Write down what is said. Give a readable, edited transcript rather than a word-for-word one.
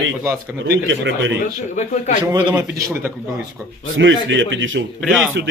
Будь ласка, не Руки тикайте приберіть. Обличчя. Викликайте Чому ви до мене підійшли так близько? В смислі я підійшов? Ви Прямо. Сюди.